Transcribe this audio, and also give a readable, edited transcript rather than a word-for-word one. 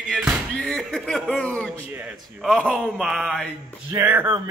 Is huge. Oh, yeah, it's huge. Oh my Jeremy.